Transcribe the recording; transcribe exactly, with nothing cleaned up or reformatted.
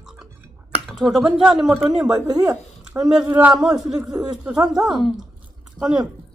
छोटो पनि छ अनि मोटो नि भएपछि, अनि मेरो चाहिँ लामो सिलिक यस्तो छ नि त। अनि।